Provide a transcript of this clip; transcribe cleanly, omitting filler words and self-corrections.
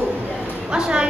What are